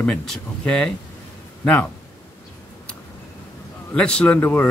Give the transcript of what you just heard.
Okay, now let's learn the word.